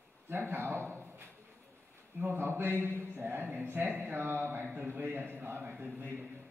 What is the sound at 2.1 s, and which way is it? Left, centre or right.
Speech, right.